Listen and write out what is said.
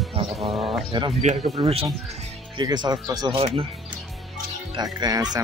अब हेरौँ बिहाको प्रिपरेसन के के छ कसो छ होइन। ट्याक्क यहाँ।